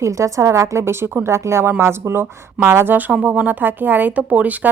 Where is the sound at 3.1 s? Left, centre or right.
Right.